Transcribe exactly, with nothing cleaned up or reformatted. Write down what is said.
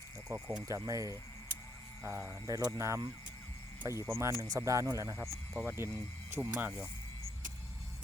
แล้วก็คงจะไม่ ได้รดน้ำ ไปอีกประมาณหนึ่งสัปดาห์นู่นแหละนะครับ เพราะว่าดินชุ่มมากอยู่